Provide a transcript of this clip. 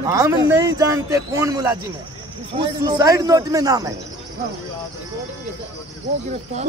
हम नहीं जानते कौन मुलाजिम है, उस सुसाइड नोट में नाम है। वो गिरफ्तार।